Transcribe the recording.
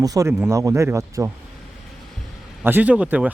아무 소리 못 하고 내려갔죠. 아시죠? 그때 왜?